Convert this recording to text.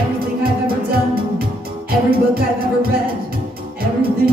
Everything I've ever done, every book I've ever read, everything.